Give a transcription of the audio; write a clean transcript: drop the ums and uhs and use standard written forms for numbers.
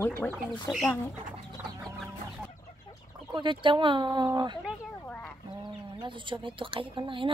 Ui, ui, rất đang. Cô cho cháu à. Nó cho bé tôi cái con này.